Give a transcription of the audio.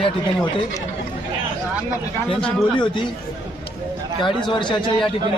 या ठिकाणी होते. त्यांची बोली होती की 2.5 वर्षाच्या या ठिकाणी.